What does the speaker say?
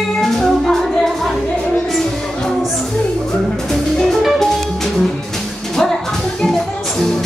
When I forget the best.